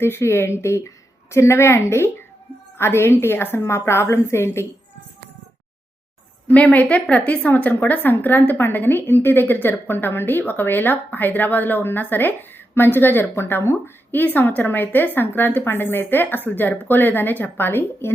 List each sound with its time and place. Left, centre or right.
0.0 s a woman's voice: left
6.5 s a woman's voice: left